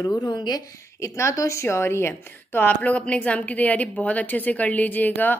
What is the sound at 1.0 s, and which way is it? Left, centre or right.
A woman's voice, left.